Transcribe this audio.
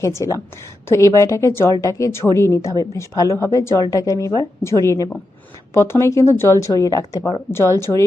রেখেছিলাম। তো এবার এটাকে জলটাকে ঝরিয়ে নিতে হবে বেশ ভালোভাবে। জলটাকে আমি এবার ঝরিয়ে নেব। প্রথমেই কিন্তু জল ঝরিয়ে রাখতে পারো। জল ঝরিয়ে।